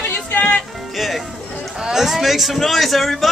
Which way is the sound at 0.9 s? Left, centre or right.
Centre.